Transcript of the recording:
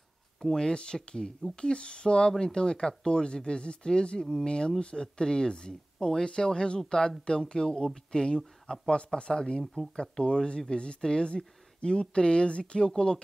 Com este aqui. O que sobra então é 14 vezes 13 menos 13. Bom, esse é o resultado então que eu obtenho após passar limpo 14 vezes 13 e o 13 que eu coloquei.